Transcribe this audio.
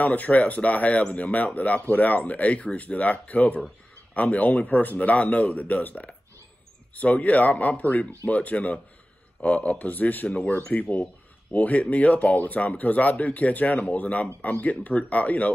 Of traps that I have and the amount that I put out and the acreage that I cover, I'm the only person that I know that does that. So yeah, I'm pretty much in a position to where people will hit me up all the time because I do catch animals, and I'm getting pretty, you know,